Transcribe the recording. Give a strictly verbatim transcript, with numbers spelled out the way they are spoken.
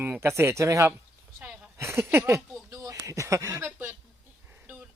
เกษตรใช่ไหมครับ ใช่ค่ะ ลองปลูกดูถ้าไปเปิดดู